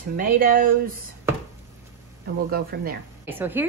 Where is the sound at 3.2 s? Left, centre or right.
Centre.